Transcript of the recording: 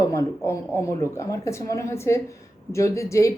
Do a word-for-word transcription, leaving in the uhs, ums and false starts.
অমূলক। আমার কাছে মনে হয়েছে যদি যেই।